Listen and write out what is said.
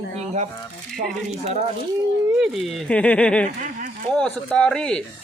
จริงครับ ช่องที่มีสาระดีดี โอ้สตอรี่